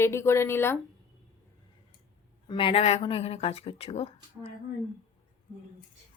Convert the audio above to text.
Ready করে নিলাম। Madam এখনো এখানে কাজ করছে গো। আমার এখন।